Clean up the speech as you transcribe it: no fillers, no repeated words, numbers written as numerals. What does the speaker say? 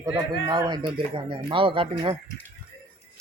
இப்போ தான் போய் மாவு வாங்கிட்டு வந்திருக்காங்க. மாவை காட்டுங்க.